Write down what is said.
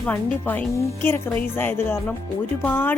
വണ്ടി ഭയങ്കര ക്രേസ് ആയത് കാരണം ഒരുപാട്.